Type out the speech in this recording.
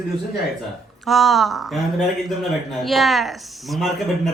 दिवसांनी जायचा. हा. त्यानंतर डायरेक्ट एकदम नाही भेटणार. येस. मग मार्क भेटणार.